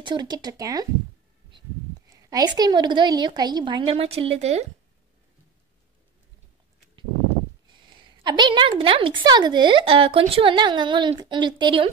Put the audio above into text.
உருக்கிட்டு இருக்கேன். ஐஸ்கிரீம் உருகுதோ இல்லையோ, கை பயங்கரமாக சில்லுது. அப்படியே என்ன ஆகுதுன்னா மிக்ஸ் ஆகுது. கொஞ்சம் வந்து அங்கங்கே உங்களுக்கு தெரியும்.